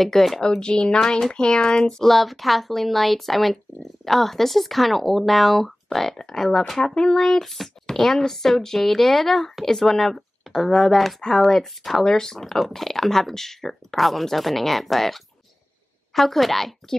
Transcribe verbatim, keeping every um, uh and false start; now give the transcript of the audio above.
The good O G nine pans. Love Kathleen Lights. I went, oh, this is kind of old now, but I love Kathleen Lights. And the So Jaded is one of the best palettes. Colors. Okay, I'm having problems opening it, but how could I? Keep